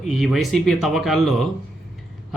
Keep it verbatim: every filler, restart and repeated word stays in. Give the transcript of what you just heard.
ఈ వైసీపీ తవ్వకాల్లో.